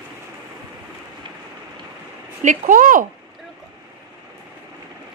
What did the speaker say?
लिखो।